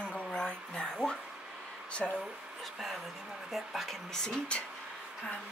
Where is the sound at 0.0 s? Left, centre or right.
Left.